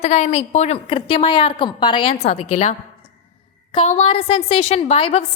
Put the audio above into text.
എന്ന് ഇപ്പോഴും കൃത്യമായി ആർക്കും പറയാൻ സാധിക്കില്ല. കൗമാര സെൻസേഷൻ വൈഭവ്.